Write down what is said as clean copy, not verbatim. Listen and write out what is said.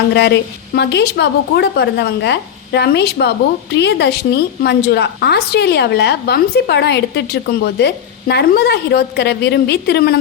வாங்குறாரு. மகேஷ் பாபு கூட பிறந்தவங்க ரமேஷ் பாபு, பிரியதர்ஷினி, மஞ்சுளா. ஆஸ்திரேலியாவில் வம்சி படம் எடுத்துட்டு இருக்கும்போது நர்மதா ஹிரோத்கரை விரும்பி திருமணம்.